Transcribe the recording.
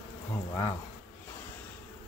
Oh wow.